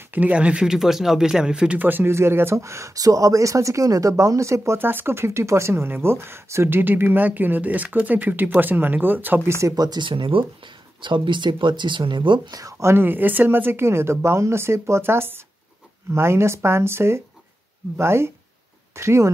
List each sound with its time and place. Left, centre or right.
0.1 s speech: right
0.7 s speech: centre
1.8 s speech: right
4.7 s speech: right
6.8 s speech: right
9.5 s speech: right
9.8 s speech: right
11.3 s speech: right
12.8 s speech: right